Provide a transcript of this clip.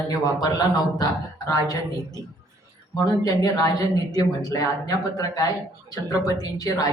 वापरला नव्हता, राजनीती. म्हणून त्यांनी राजनीती म्हटलंय. आज्ञापत्र काय? छत्रपतींची.